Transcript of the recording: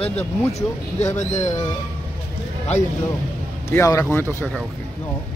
Vende mucho, un día se vende ahí entre dos. ¿Y ahora con esto cerrado aquí? No.